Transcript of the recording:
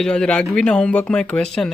જો આજે રાઘવીના હોમવર્કમાં એક ક્વેશ્ચન.